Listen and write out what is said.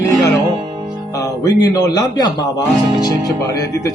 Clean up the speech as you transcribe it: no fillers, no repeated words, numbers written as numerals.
လေးကတော့ ဝိညာဉ်တော်လမ်းပြမှာပါဆိုတဲ့သီချင်းဖြစ်ပါတယ်။ ဒီသ